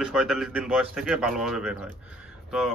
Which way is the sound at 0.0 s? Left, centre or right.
Centre.